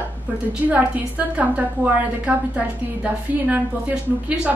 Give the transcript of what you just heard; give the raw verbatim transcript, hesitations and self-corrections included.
Për të gjithë artistët kam takuar edhe Capital T, Dafinën, po thjesht nuk isha.